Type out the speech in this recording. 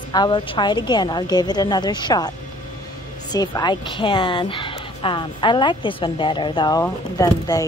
I will try it again. I'll give it another shot. See if I can. I like this one better though than the